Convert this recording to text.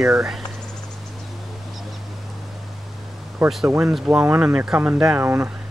Here. Of course, the wind's blowing and they're coming down.